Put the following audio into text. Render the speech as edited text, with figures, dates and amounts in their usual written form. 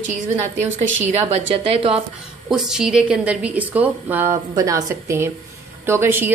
चीज़ बनाते हैं उसका शीरा बच जाता है, तो आप उस शीरे के अंदर भी इसको बना सकते हैं। तो अगर शीरा